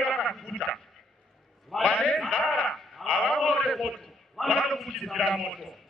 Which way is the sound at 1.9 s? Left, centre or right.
Centre.